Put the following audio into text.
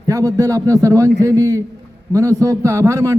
त्याबद्दल आपल्या सर्वांचे मी मनसोक्त आभार मानतो.